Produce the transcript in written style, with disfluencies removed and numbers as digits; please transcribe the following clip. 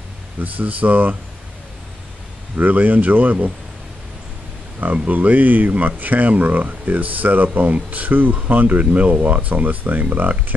This is really enjoyable. I believe my camera is set up on 200 milliwatts on this thing, but I